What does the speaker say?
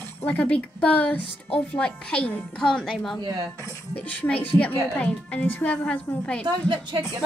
like a big burst of like paint, can't they, Mum? Yeah. Which makes you get more paint, and it's whoever has more paint. Don't let Ched get.